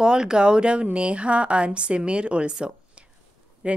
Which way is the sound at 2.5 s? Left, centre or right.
Right.